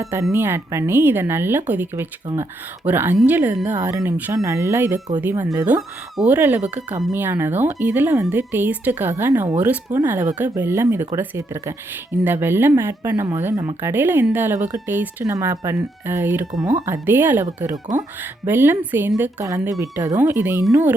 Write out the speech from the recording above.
தண்ணி ஆட் பண்ணி இதை நல்லா கொதிக்க வச்சுக்கோங்க. ஒரு 5லேருந்து 6 நிமிஷம் நல்லா இதை கொதி வந்ததும் ஓரளவுக்கு கம்மியானதும் இதில் வந்து டேஸ்ட்டுக்காக நான் ஒரு ஸ்பூன் அளவுக்கு வெல்லம் இது கூட சேர்த்துருக்கேன். இந்த வெல்லம் ஆட் பண்ணும் போது நம்ம கடையில் எந்த அளவுக்கு டேஸ்ட்டு நம்ம இருக்குமோ அதே அளவுக்கு இருக்கும். வெல்லம் சேர்ந்து கலந்து விட்டதும் இதை இன்னும் ஒரு